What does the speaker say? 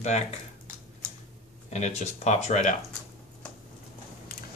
Back, and it just pops right out.